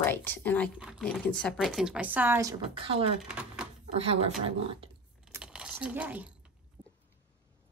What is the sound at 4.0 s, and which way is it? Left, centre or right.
Speech, right.